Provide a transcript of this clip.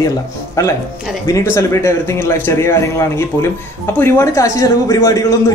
അല്ലേ? We need to celebrate everything in life, ചെറിയ കാര്യങ്ങളാണെങ്കിൽ പോലും. അപ്പൊ ഒരുപാട് കാശ് ചെലവ് പരിപാടികളൊന്നും.